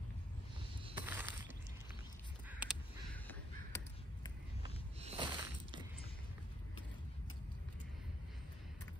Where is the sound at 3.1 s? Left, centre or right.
Centre.